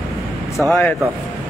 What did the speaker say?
Saka ito.